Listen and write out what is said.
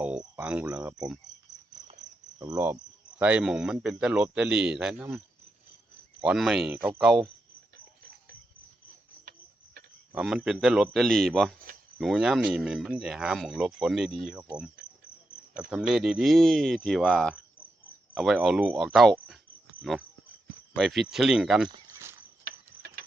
ฟังพู้นล่ะครับผม รอบๆ ใส่หม่องมันเป็นตาหลบตาลี้ ใส่นำขอนไม้เก่าๆ ว่ามันเป็นตาหลบตาลี้บ่ หนูยามนี้มันจะหาหม่องหลบฝนดีๆ ครับผม กับทำเลดีๆ ที่ว่าเอาไว้ออกลูกออกเต้าเนาะ ไว้ฟีเจอริ่งกัน